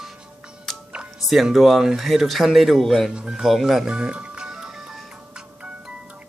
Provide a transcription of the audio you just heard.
เสี่ยงดวงให้ทุกท่านได้ดูกันพร้อมๆกันนะฮะ